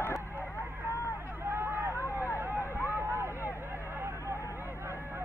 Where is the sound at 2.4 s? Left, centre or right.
Right.